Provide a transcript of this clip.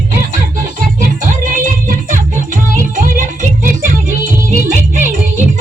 आदर्शाच्या करायचा कागद हाय कर, इथं शाहीर लेखणी.